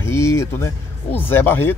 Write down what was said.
Barreto, né? O Zé Barreto.